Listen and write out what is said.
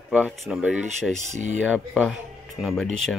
Hapa tunabadilisha IC hapa, tunabadilisha.